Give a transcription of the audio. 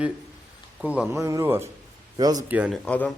Bir kullanma ömrü var. Yazık yani adam.